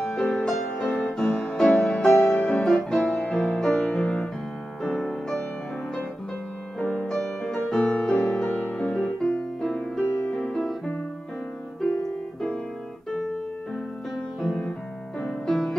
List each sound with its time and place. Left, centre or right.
0.0 s music: centre
6.8 s music: centre
7.8 s music: centre
8.5 s music: left
8.8 s music: centre
10.5 s music: centre
14.4 s music: centre